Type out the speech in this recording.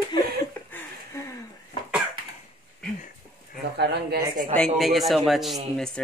So karon guys, kay Thank you so much, Mr.